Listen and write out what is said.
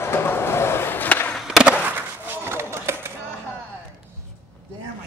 Oh my gosh. Damn, I